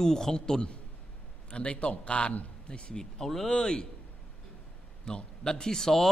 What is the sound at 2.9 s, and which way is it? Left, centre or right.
Speech, centre.